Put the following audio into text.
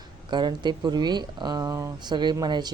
कारण ते पूर्वी सगळे म्हणायचे.